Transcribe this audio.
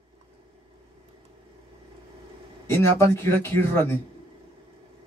Ini apa nih kira-kira nih?